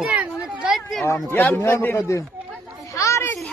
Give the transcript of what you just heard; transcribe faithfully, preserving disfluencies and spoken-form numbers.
متقدم. آه متقدم يا متقدم. الحارس.